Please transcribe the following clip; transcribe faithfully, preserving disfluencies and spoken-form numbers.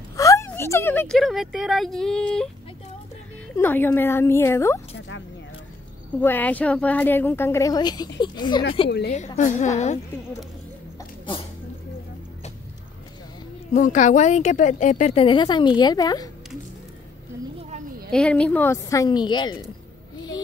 Ay, bicha, yo me quiero meter allí. No, yo me da miedo. Te da miedo. Güey, yo me puede salir algún cangrejo ahí. Una culebra. Ajá. Un tiburón. Moncagua que pe- eh, pertenece a San Miguel, ¿verdad? Es el mismo San Miguel.